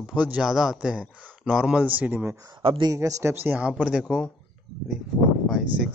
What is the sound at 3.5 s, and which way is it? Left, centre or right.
Speech, centre.